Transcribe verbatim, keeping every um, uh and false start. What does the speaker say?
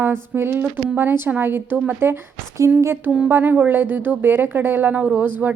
Smell ತುಂಬಾ ಚೆನ್ನಾಗಿತ್ತು ಮತ್ತು ಸ್ಕಿನ್ಗೆ ತುಂಬಾ ಒಳ್ಳೆಯದು ಇದು. ಬೇರೆ ಕಡೆ ಎಲ್ಲ ನಾವು ರೋಸ್ ವಾಟರ್.